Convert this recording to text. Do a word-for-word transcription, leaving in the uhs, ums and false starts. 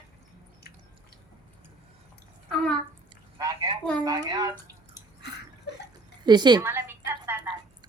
Rishi.